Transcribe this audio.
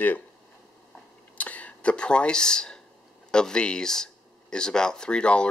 Do. The price of these is about $3.